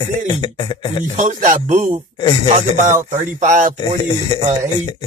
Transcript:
City. When you post that booth, talk about 35, 40, 8.